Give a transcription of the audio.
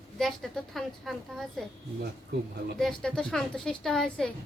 দেশটা তো শান্ত হয়েছে। বাহ, খুব ভালো। দেশটা তো শান্তশিষ্ট হয়েছে।